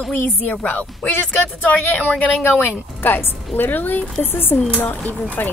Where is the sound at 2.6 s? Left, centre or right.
Left.